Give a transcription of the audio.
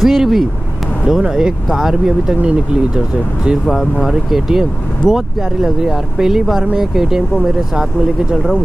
फिर भी देखो ना, एक कार भी अभी तक नहीं निकली इधर से, सिर्फ हमारी KTM बहुत प्यारी लग रही है यार। पहली बार मैं KTM को मेरे साथ में लेके चल रहा हूँ।